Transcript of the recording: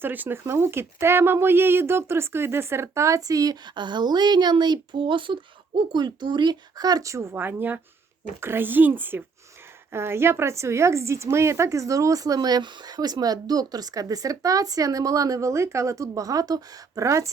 Історичних наук, і тема моєї докторської дисертації – глиняний посуд у культурі харчування українців. Я працюю як з дітьми, так і з дорослими. Ось моя докторська дисертація, не мала, не велика, але тут багато праці.